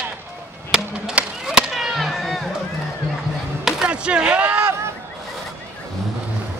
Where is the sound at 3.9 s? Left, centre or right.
Centre.